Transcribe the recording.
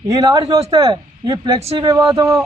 ఈనాడు చూస్తే ఈ ఫ్లెక్సీ వివాదం.